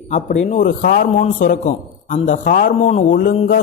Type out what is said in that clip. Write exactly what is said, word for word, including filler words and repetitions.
அப்படின்னு ஒரு ஹார்மோன் சுரக்கும். அந்த ஹார்மோன் ஒழுங்கா.